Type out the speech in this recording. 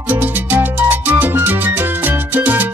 (no speech)